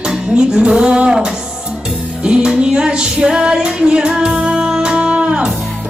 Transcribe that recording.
Ни гроз и ни отчаяния.